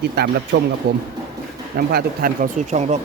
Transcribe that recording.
ติดตามรับชมครับผม นำพาทุกท่านเข้าสู่ช่องร็อก